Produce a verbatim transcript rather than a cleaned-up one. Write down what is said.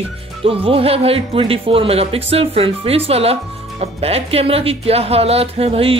तो वो है भाई चौबीस megapixel front face वाला। अब बैक कैमरा की क्या हालात हैं भाई।